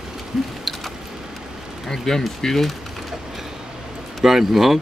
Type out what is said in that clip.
Damn mosquitoes. Brought him from home?